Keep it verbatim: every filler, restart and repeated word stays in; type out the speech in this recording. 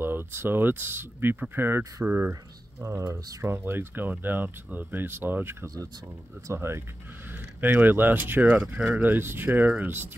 Load. So it's be prepared for uh, strong legs going down to the base lodge, because it's a, it's a hike. Anyway, last chair out of Paradise chair is